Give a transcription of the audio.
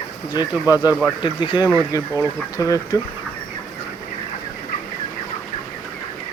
যেহেতু বাজার বাড়তির দিকে, মুরগির বড় করতে হবে একটু।